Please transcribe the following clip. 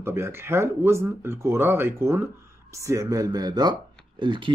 بطبيعة الحال وزن الكرة غيكون باستعمال ماذا؟